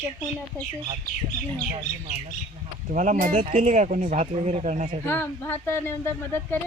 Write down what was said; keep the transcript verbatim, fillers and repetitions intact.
Phone तसे. तुम्हाला मदत केली का कोणी भात वगैरे करण्यासाठी? हा, भात नेऊन मदत करे.